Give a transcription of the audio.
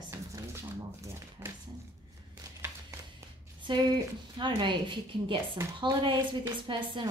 Please, one more for the other person. So, I don't know if you can get some holidays with this person.